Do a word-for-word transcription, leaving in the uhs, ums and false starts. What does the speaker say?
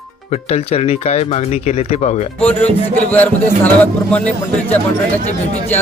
विठ्ठल चरणी काय मागणी केली ते पाहूया. चिखल विहारमध्ये सालाबादप्रमाणे पंढरीच्या पांडुरंगाची भेटीची.